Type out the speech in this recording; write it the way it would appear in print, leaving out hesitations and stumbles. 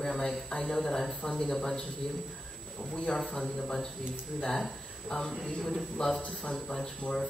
I know that I'm funding a bunch of you. We are funding a bunch of you through that. We would have loved to fund a bunch more.